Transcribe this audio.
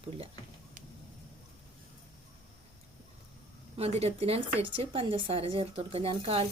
മധുരത്തിനനുസരിച്ച് പഞ്ചസാര ചേർത്ത് കൊടുക്കുക. ഞാൻ 1/4